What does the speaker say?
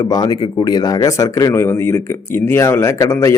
பாதிக்கக்கூடியதாக சர்க்கரை நோய் வந்து இருக்குது. இந்தியாவில் கடந்த